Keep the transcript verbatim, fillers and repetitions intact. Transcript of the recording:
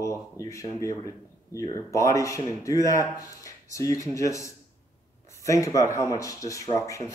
You shouldn't be able to, your body shouldn't do that. So you can just think about how much disruption.